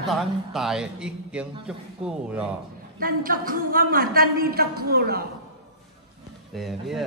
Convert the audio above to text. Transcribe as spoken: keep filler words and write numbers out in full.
等待已经足久咯。等足久，我嘛等你足久咯。对。